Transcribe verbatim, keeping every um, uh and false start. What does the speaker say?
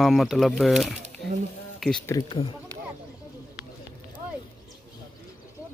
मतलब किस तरीका।